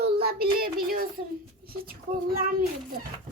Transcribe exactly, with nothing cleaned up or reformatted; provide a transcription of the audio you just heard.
Olabilir biliyorsun. Hiç kullanmıyordu.